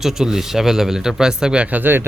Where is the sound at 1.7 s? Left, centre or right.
Right.